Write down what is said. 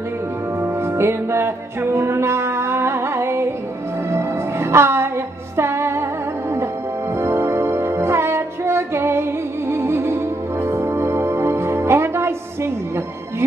In the June night, I stand at your gate and I sing.